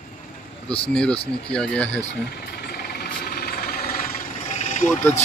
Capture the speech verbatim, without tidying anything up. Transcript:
रोशनी रोशनी किया गया है इसमें, बहुत अच्छा।